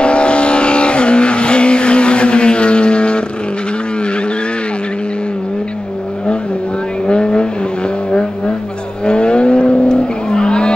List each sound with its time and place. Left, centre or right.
0.0 s vehicle: left
7.1 s vehicle: left